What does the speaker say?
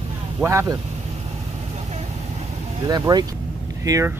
What happened? Did that break? Here.